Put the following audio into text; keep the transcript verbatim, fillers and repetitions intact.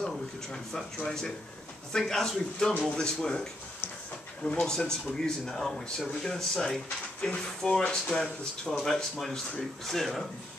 Or we could try and factorise it. I think as we've done all this work, we're more sensible using that, aren't we? So we're going to say if four x squared plus twelve x minus three equals zero,